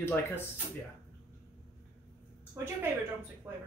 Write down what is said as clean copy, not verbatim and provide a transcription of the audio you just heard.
You'd like us? Yeah. What's your favorite drumstick flavor?